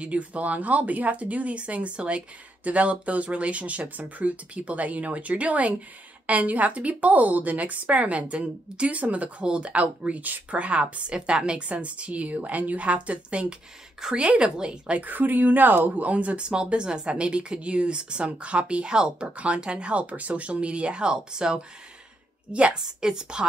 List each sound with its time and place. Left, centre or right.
0.0 s a woman's voice: right
9.4 s a woman's voice: right
15.0 s a woman's voice: right
16.1 s speech: right
18.9 s a woman's voice: centre
19.2 s speech: right
22.8 s a woman's voice: centre